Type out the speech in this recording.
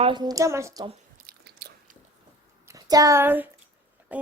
아, 진짜 맛있어. 짠!